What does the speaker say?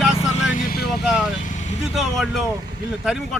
చేస్తారులే అని చెప్పి ఒక ఇదితో వాళ్ళు వీళ్ళు తరిమి.